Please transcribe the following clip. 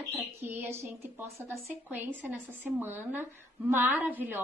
Para que a gente possa dar sequência nessa semana maravilhosa.